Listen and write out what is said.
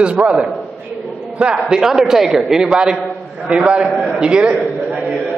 Brother? Now, the Undertaker. Anybody? Anybody? You get it?